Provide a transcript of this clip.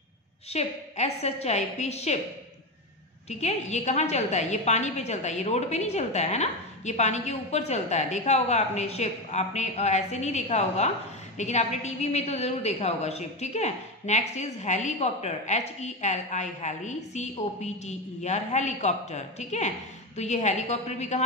Ship, SHIP ship, ठीक है। ये कहाँ चलता है? ये पानी पे चलता है, ये रोड पे नहीं चलता है ना, ये पानी के ऊपर चलता है। देखा होगा आपने शिप, आपने ऐसे नहीं देखा होगा लेकिन आपने टीवी में तो जरूर देखा होगा शिप, ठीक है। Next is helicopter, HELI heli, COPTER helicopter, ठीक है। तो ये हेलीकॉप्टर भी कहाँ